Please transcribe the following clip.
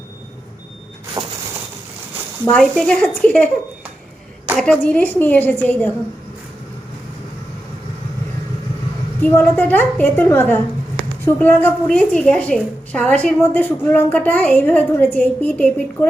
বাড়ি থেকে আজকে একটা জিনিস নিয়ে এসেছি, এই দেখো, কি বলো তো এটা? তেঁতুল মাখা। শুকনো লঙ্কা পুড়িয়েছি গ্যাসে, সাঁড়াশির মধ্যে শুকনো লঙ্কাটা এইভাবে ধরেছি, এই পিঠ এই পিঠ করে।